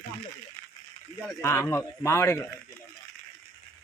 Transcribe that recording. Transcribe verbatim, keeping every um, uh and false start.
ஆ, அங்கே மாவடி.